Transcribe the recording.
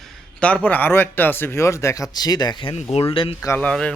তারপর আরও একটা আছে ভিউয়ার্স, দেখাচ্ছি, দেখেন গোল্ডেন কালারের।